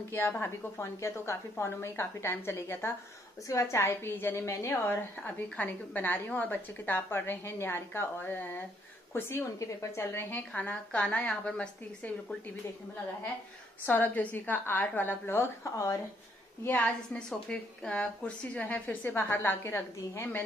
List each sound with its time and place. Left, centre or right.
0.4 s a woman's voice: left
4.8 s a woman's voice: left
10.5 s a woman's voice: centre
13.8 s a woman's voice: left
16.8 s a woman's voice: centre; by 20.4 s left